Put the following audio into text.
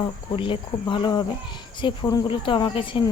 করলে খুব ভালো হবে। সেই ফোনগুলো তো আমার কাছে।